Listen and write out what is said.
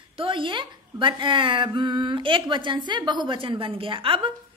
तो ये एक वचन से बहुवचन बन गया। अब।